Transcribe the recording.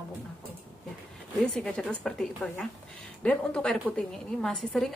Lambung aku ya. Jadi singkat cerita seperti itu ya. Dan untuk air putihnya ini masih sering.